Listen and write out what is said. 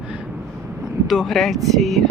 до Греції.